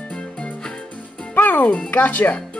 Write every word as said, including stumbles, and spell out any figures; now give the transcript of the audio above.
Boom! Gotcha!